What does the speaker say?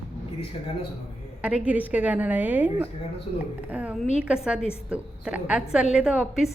गिरीश का गाना सुनोगे? अरे, गिरीश का गाणं नाही. गिरीश का गाना सुनोगे? मी कसा दिसतो? तर आज चालले तर ऑफिस.